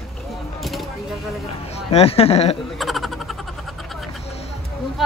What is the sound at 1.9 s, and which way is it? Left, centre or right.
Speech, centre.